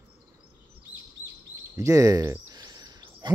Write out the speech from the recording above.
이게.